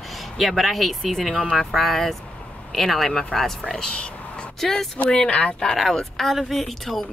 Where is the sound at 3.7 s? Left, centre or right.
Left.